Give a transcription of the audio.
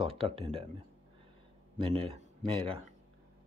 Startat den där. Men mera.